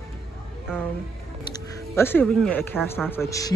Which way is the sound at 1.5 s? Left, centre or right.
Centre.